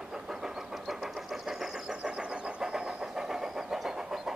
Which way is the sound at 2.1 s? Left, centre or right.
Right.